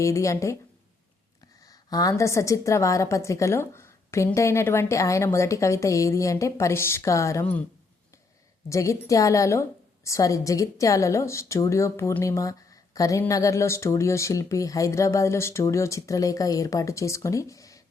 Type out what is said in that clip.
ఏది అంటే ఆంధ్ర సచిత్ర వారపత్రికలో ప్రింట్ అయినటువంటి ఆయన మొదటి కవిత ఏది అంటే పరిష్కారం. జగిత్యాలలో స్టూడియో పూర్ణిమ, కరీంనగర్లో స్టూడియో శిల్పి, హైదరాబాద్లో స్టూడియో చిత్రలేఖ ఏర్పాటు చేసుకొని.